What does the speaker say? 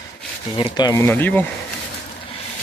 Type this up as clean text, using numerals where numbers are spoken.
Повертаємо наліво.